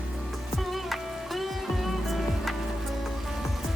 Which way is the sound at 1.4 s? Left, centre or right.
Centre.